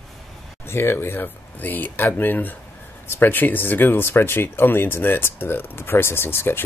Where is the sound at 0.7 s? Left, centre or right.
Left.